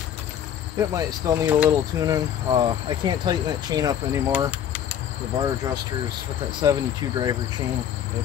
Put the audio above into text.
It might still need a little tuning. I can't tighten that chain up anymore. The bar adjusters with that 72 driver chain.